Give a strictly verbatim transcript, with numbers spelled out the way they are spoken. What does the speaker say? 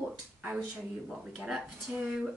I would show you what we get up to.